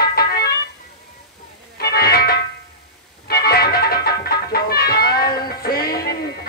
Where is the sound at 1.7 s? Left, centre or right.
Left.